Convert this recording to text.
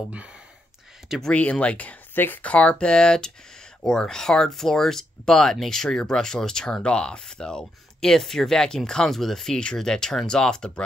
debris in like thick carpet or hard floors, but make sure your Brushroller is turned off though, if your vacuum comes with a feature that turns off the